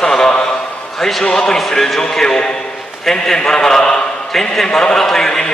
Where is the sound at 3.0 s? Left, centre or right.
Centre.